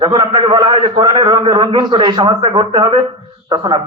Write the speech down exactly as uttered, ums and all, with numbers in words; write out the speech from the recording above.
যখন আপনাকে বলা হয় যে কোরআনের রঙে রঙিন করে এই সমাজটা গড়তে হবে, তখন।